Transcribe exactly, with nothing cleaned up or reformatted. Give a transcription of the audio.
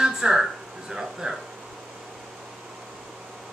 Answer. Is it up there?